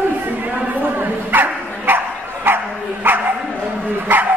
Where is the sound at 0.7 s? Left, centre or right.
Right.